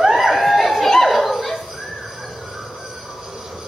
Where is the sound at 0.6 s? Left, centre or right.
Centre.